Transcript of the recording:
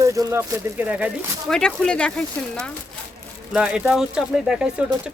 এই জন্য আপনাদেরকে দেখাই দিই। ওইটা খুলে দেখাইছেন না? না, এটা হচ্ছে আপনি দেখাইছি, ওটা হচ্ছে।